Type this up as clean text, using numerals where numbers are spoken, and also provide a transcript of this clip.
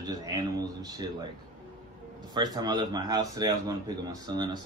Just animals and shit. Like, the first time I left my house today, I was going to pick up my son. I